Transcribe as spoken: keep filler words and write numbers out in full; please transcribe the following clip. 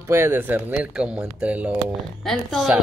Puede discernir como entre lo El todo.